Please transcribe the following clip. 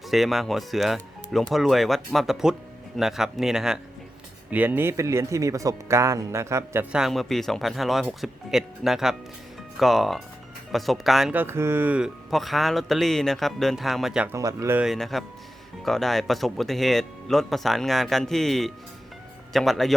เสมาหัวเสือหลวงพ่อรวยวัดมาบตาพุดนะครับนี่นะฮะ เหรียญนี้เป็นเหรียญที่มีประสบการณ์นะครับจัดสร้างเมื่อปี 2561 นะครับ ก็ประสบการณ์ก็คือพ่อค้าลอตเตอรี่นะครับเดินทางมาจากจังหวัดเลยนะครับ ก็ได้ประสบอุบัติเหตุรถประสานงานกันที่ จังหวัดระยอง